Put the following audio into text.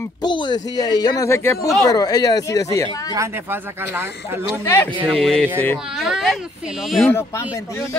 pu, decía, y yo no sé qué pu, pero ella sí decía. Grande falsa calumnia. Sí, sí. El hombre los pan vendido.